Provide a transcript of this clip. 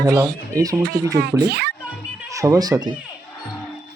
হেলা এই সমস্ত কিছু ভুলে সবার সাথে।